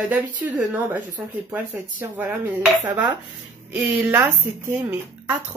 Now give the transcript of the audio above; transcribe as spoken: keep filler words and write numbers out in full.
D'habitude, non, bah je sens que les poils ça tire, voilà, mais ça va. Et là, c'était mais atroce.